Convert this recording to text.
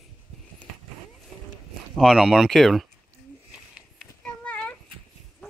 Aron, var de kul?